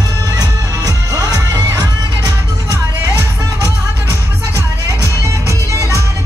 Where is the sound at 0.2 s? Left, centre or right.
Right.